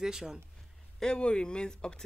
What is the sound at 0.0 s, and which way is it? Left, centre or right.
Speech, centre.